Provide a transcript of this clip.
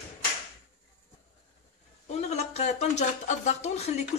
ونغلق طنجرة الضغط ونخلي كل.